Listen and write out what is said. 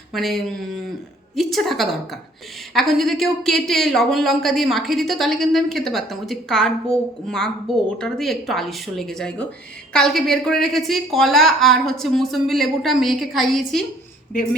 মানে ইচ্ছে থাকা দরকার। এখন যদি কেউ কেটে লবণ লঙ্কা দিয়ে মাখিয়ে দিত তাহলে কিন্তু আমি খেতে পারতাম। ওই যে কাটবো মাখবো ওটার দিয়ে একটু আলিস্য লেগে যায় গো। কালকে বের করে রেখেছি কলা আর হচ্ছে মুসম্বি লেবুটা মেয়েকে খাইয়েছি।